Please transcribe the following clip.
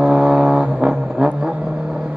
(no speech)